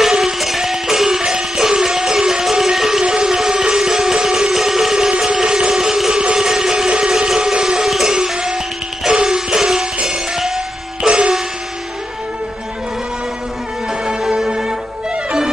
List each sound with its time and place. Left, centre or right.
0.0 s music: centre
5.2 s a sound: centre
9.0 s music: centre
14.0 s music: centre